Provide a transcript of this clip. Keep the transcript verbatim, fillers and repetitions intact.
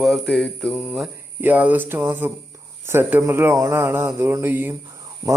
വാർത്തയെത്തുന്നത്. ഈ ആഗസ്റ്റ് മാസം സെപ്റ്റംബറിൽ ഓണാണ്. അതുകൊണ്ട് ഈ.